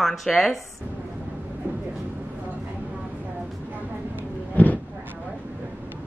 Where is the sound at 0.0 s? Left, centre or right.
Centre.